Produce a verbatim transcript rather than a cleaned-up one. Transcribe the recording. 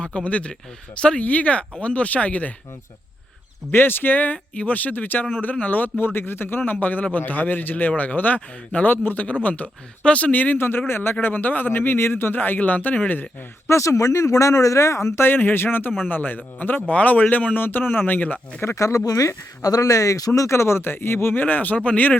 ಹಾಕೊಂಡ್ ಬಂದಿದ್ರಿ ಸರ್. ಈಗ ಒಂದು ವರ್ಷ ಆಗಿದೆ. ಹ್ಞೂ ಸರ್. ಬೇಸಿಗೆ ಈ ವರ್ಷದ ವಿಚಾರ ನೋಡಿದ್ರೆ ನಲವತ್ತ್ಮೂರು ಡಿಗ್ರಿ ತನಕ ನಮ್ಮ ಭಾಗದಲ್ಲೇ ಬಂತು, ಹಾವೇರಿ ಜಿಲ್ಲೆಯ ಒಳಗೆ, ಹೌದಾ? ನಲವತ್ತ್ಮೂರು ತನಕ ಬಂತು. ಪ್ಲಸ್ ನೀರಿನ ತೊಂದರೆಗಳು ಎಲ್ಲ ಕಡೆ ಬಂದವೆ. ಆದ್ರೆ ನಿಮಗೆ ನೀರಿನ ತೊಂದರೆ ಆಗಿಲ್ಲ ಅಂತ ನೀವು ಹೇಳಿದ್ರಿ. ಪ್ಲಸ್ ಮಣ್ಣಿನ ಗುಣ ನೋಡಿದರೆ ಅಂತ ಏನು ಹೇಳ್ಸೋಣ ಮಣ್ಣಲ್ಲ ಇದು. ಅಂದ್ರೆ ಭಾಳ ಒಳ್ಳೆ ಮಣ್ಣು ಅಂತಲೂ ನಾನು ಅನ್ನಂಗಿಲ್ಲ. ಯಾಕಂದ್ರೆ ಕರ್ಲು ಭೂಮಿ, ಅದರಲ್ಲೇ ಈಗ ಸುಣ್ಣದ ಕಲ್ಲು ಬರುತ್ತೆ. ಈ ಭೂಮಿಯಲ್ಲೇ ಸ್ವಲ್ಪ ನೀರು.